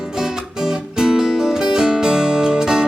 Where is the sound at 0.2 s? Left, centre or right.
Centre.